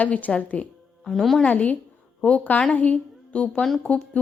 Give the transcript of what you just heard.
विचारते. अनु म्हणाली, हो का नाही, तू पण खूप.